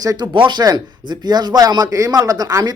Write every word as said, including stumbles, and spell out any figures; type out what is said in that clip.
একটু বসেন যে পিয়াস ভাই আমাকে এই মালটা দেন, আমি।